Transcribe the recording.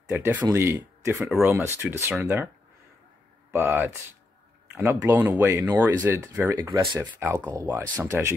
There are definitely different aromas to discern there, but I'm not blown away, nor is it very aggressive alcohol-wise. Sometimes you